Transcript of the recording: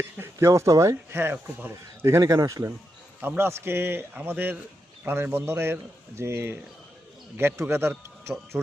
কি অবস্থা ভাই? হ্যাঁ, খুব ভালো। এখানে কেন আসলেন? আমরা আজকে আমাদের প্রাণের বন্ধনের যে গেট টুগেদার।